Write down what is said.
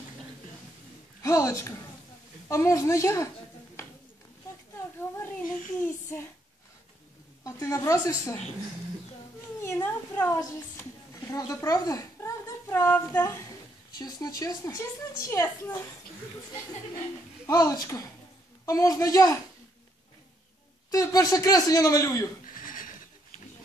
Галочка, а можна я? Так, говори, не бійся. А ти не образишся? Ні, не ображусь. Правда, правда? Правда, правда. Чесно, чесно? Чесно, чесно. Галочко, а можна я? Ти перше креслення намалюю.